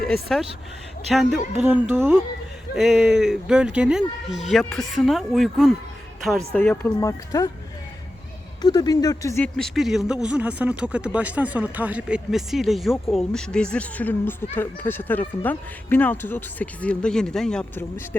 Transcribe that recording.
Eser kendi bulunduğu bölgenin yapısına uygun tarzda yapılmakta. Bu da 1471 yılında Uzun Hasan'ın Tokat'ı baştan sona tahrip etmesiyle yok olmuş Vezir Sülün Muslu Paşa tarafından 1638 yılında yeniden yaptırılmış.